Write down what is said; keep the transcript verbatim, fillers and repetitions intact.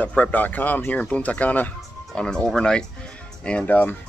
Prep dot com here in Punta Cana on an overnight, and um,